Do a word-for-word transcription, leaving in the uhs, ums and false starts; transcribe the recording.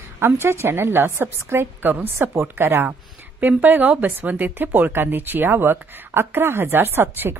आमच्या चॅनलला सबस्क्राईब करून सपोर्ट करा. पिंपळगाव बसवंत येथे पोळकांद्याची आवक अकरा हजार सातशे.